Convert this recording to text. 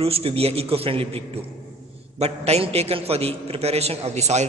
Proves to be an eco-friendly brick too. But time taken for the preparation of the soil